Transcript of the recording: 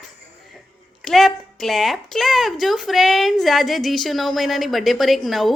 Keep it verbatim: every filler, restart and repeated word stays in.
Clap, clap, clap. જો friends, આજે જીશુ નવ મહિનાની બર્થડે પર એક નવું.